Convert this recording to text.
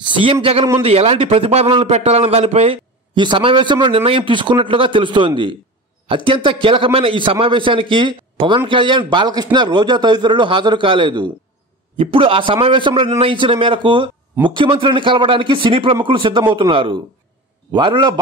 CM Jagan ముందు ఎలాంటి ప్రతిపాదనలు పెట్టాలన్న దానిపై ఈ సమావేశంలో నిర్ణయం తీసుకున్నట్లుగా తెలుస్తోంది. అత్యంత కీలకమైన ఈ సమావేశానికి పవన్ కళ్యాణ్, బాలకృష్ణ, రోజా తదితరులు హాజరు కాలేదు. ఇప్పుడు ఆ సమావేశంలో నిర్ణయించిన మేరకు ముఖ్యమంత్రిని కలవడానికి సినీ ప్రముఖులు సిద్ధమవుతున్నారు. వారిలో